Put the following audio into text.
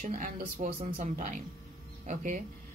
And this person sometime, okay?